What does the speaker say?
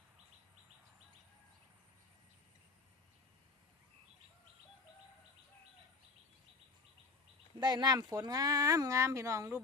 ได้น้ำฝนงามงามพี่น้องดู